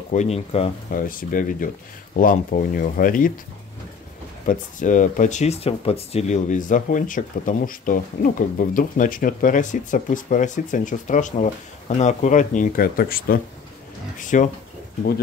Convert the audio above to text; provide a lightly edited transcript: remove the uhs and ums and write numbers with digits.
Спокойненько себя ведет. Лампа у нее горит. Почистил, подстелил весь загончик, потому что, ну, как бы вдруг начнет пороситься, пусть поросится, ничего страшного, она аккуратненькая, так что все будет.